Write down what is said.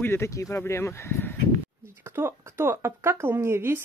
Были такие проблемы. Кто обкакал мне весь